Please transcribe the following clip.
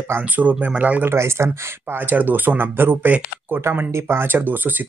500 रुपये, मलालगढ़ राजस्थान 5290 रुपये, कोटा मंडी 5200।